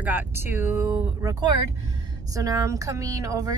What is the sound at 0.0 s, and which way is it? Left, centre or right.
Speech, centre.